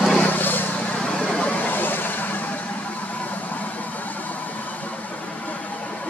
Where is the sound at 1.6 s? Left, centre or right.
Left.